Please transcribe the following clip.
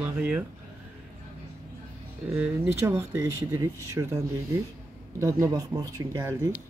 Qonağıyıq. Neçə vaxt da eşidirik, şırdan deyilir. Dadına baxmaq üçün gəldik.